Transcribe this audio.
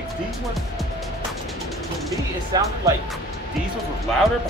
These ones, for me, it sounded like these ones were louder, but